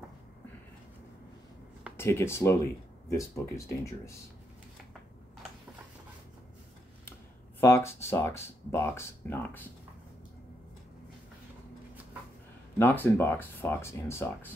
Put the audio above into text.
Take it slowly. This book is dangerous. Fox, socks, box, knocks. Knocks in box, fox in socks.